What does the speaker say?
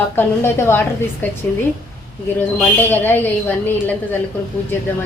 అక్కడ నుండి అయితే వాటర్ తీసుకొచ్చింది. ఈరోజు మండే కదా, ఇక ఇవన్నీ ఇల్లంతా చల్లుకొని పూజ చేద్దామని.